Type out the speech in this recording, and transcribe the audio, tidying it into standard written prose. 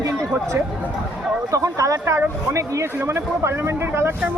কিন্তু হচ্ছে। তখন কালারটা আরও অনেক ইয়ে ছিল, মানে পুরো পার্লামেন্টের কালারটার।